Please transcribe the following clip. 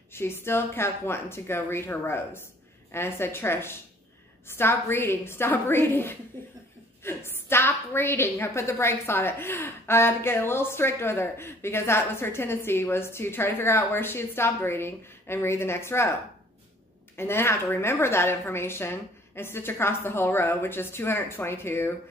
She still kept wanting to go read her rows. And I said, Trish, stop reading, stop reading. Stop reading. I put the brakes on it. I had to get a little strict with her because that was her tendency, was to try to figure out where she had stopped reading and read the next row. And then have to remember that information and stitch across the whole row, which is 222.